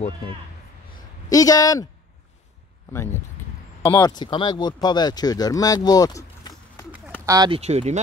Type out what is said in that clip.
Volt még. Igen! Menjetek. A Marcika megvolt, Pavel Csődör megvolt, Ádi Csődi.